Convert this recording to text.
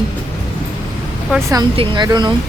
Or something, I don't know.